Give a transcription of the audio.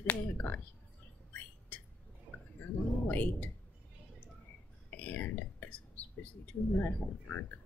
Today I got here a little late. And because I was busy doing my homework.